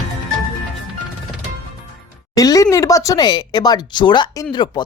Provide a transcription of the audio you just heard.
দিল্লির নির্বাচনে এবার জোড়া ইন্দ্রপতন।